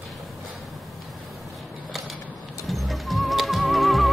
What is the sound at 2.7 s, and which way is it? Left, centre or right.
Music, centre.